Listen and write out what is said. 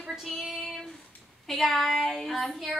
Super Team. Hey guys. I'm here.